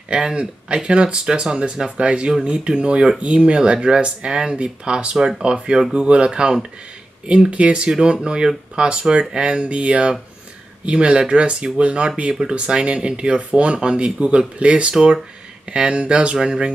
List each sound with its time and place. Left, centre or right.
0.1 s speech: centre
5.1 s speech: centre
5.4 s speech: centre